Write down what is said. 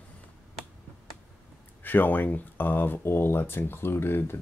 Showing of all that's included, the